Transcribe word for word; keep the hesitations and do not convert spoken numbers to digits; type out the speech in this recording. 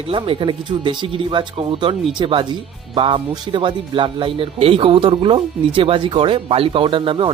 দেখলাম এখানে কিছু দেশি গিরিবাজ কবুতর নিচে বাজি বা মুর্শিদাবাদী ব্লাড লাইনের এই কবুতরগুলো নিচে বাজি করে বালি পাউডার নামে।